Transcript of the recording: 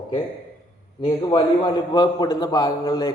Okay, നിങ്ങൾക്ക് വലിവ് അനുഭവപ്പെടുന്ന ഭാഗങ്ങളിലേക്ക്.